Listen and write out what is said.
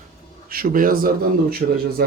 Şu beyazlardan da uçuracağız.